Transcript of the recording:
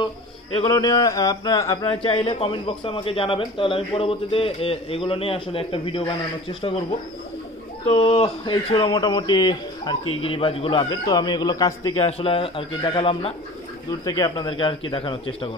এগুলো নিয়ে আপনারা চাইলে কমেন্ট বক্সে আমাকে জানাবেন, তাহলে আমি পরবর্তীতে এগুলো নিয়ে আসলে একটা ভিডিও বানানোর চেষ্টা করব। তো এই ছিল মোটামুটি আর কি গিরিবাজগুলো আপডেট। তো আমি এগুলো কাছ থেকে আসলে আর কি দেখালাম না, দূর থেকে আপনাদেরকে আর কি দেখানোর চেষ্টা করলাম।